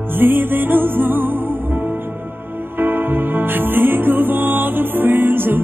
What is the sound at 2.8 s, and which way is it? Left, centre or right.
Music, right.